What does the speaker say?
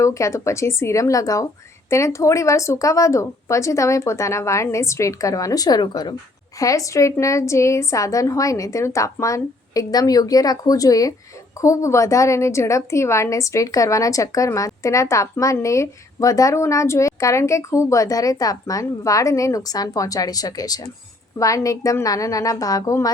ક્યાં તો પછી સીરમ લગાવો. તેને થોડી વાર સુકાવા દો, પછી તમે પોતાના વાળને સ્ટ્રેટ કરવાનું શરૂ કરો. હેર સ્ટ્રેટનર જે સાધન હોય ને, તેનું તાપમાન એકદમ યોગ્ય રાખવું જોઈએ. ખૂબ વધારે અને ઝડપથી વાળને સ્ટ્રેટ કરવાના ચક્કરમાં તેના તાપમાનને વધારવું ના જોઈએ, કારણ કે ખૂબ વધારે તાપમાન વાળને નુકસાન પહોંચાડી શકે છે. વાળને એકદમ નાના નાના ભાગોમાં.